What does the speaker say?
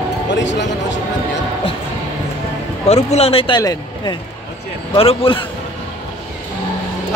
Mari silakan masuk ya. Baru pulang dari Thailand. Baru pulang.